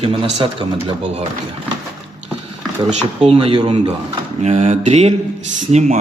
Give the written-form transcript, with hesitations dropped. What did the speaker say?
Такими насадками для болгарки. Короче, полная ерунда. Дрель снимаю.